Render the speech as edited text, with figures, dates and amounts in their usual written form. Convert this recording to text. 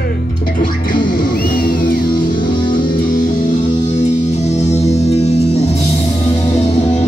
(no speech)